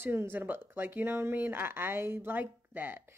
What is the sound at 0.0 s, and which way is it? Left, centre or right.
Speech, right.